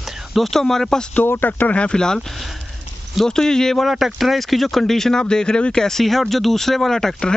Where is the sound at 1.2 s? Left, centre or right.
Left.